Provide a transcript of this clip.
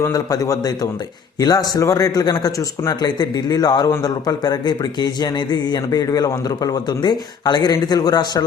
వద్ద అయితే ఉంది. ఇలా సిల్వర్ రేట్లు కనుక చూసుకున్నట్లయితే ఢిల్లీలో 600 రూపాయలు పెరగగా ఇప్పుడు కేజీ అనేది 87,100 రూపాయలు వద్ద ఉంది. అలాగే రెండు తెలుగు రాష్ట్రాల్లో.